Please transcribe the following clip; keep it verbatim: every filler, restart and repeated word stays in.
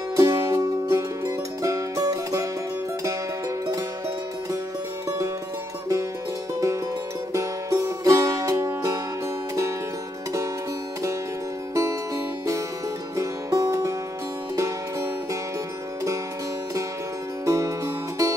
(no speech)